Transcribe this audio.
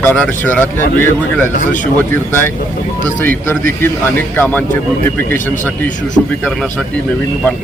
कराड शहरातल्या वेगवेगळ्या, जसं शिवतीर्थ आहे तसं इतर देखील अनेक कामांच्या ब्युटिफिकेशनसाठी, सुशोभीकरणासाठी, नवीन.